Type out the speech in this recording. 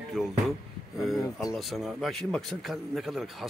Oldu. Allah sana. Bak şimdi bak sen ne kadar.